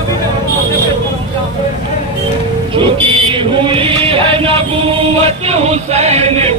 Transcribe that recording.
झुकी हुई है नबूवत हुसैन।